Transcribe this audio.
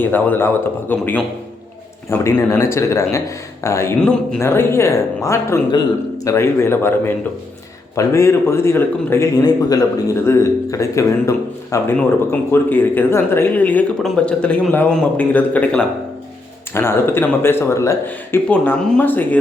ஏதாவது லாபத்தை பார்க்க முடியும் அப்படின்னு நினச்சிருக்கிறாங்க. இன்னும் நிறைய மாற்றங்கள் ரயில்வேல வர வேண்டும். பல்வேறு பகுதிகளுக்கும் ரயில் இணைப்புகள் அப்படிங்கிறது கிடைக்க வேண்டும் அப்படின்னு ஒரு பக்கம் கோரிக்கை இருக்கிறது. அந்த ரயில்கள் இயக்கப்படும் பட்சத்திலையும் லாபம் அப்படிங்கிறது கிடைக்கலாம். ஆனால் அதை பற்றி நம்ம பேச வரல. இப்போது நம்ம செய்ய